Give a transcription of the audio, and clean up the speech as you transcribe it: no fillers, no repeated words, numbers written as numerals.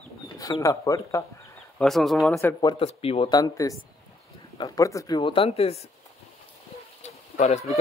La puerta. Ahora van a ser puertas pivotantes. Las puertas pivotantes, para explicar.